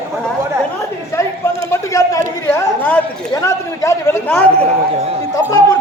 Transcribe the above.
என்னத்துக்கு சைட் பண்ற மட்டும் கேட்டு அடிக்கிறியா? என்னத்துக்கு? என்னத்துக்கு கேட்டு விளக்கு? என்னத்துக்கு? நீ தப்பா.